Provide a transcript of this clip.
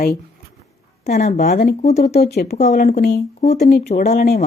తన బాధని కూతురుతో చెప్పుకోవాలనుకుని కూతుర్ని చూడాలనే.